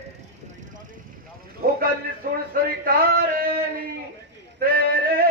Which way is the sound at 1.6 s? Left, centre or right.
Right.